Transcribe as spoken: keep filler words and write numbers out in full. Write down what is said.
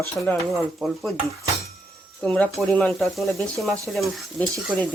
মশলা আমি অল্প অল্প দিচ্ছি। তোমরা পরিমাণটা, তোমরা বেশি মাছ হলে বেশি করে।